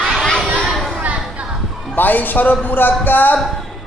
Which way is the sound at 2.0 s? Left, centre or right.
Left.